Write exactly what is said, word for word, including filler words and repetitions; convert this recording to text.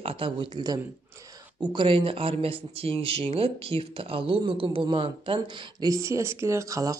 Атап өтілді. Украина армиясын тең жеңіп, Киевті алу мүмкін болмағандықтан, Ресей әскерлері қала.